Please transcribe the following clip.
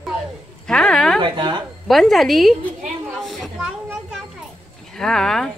हा, बंद झाली. हा.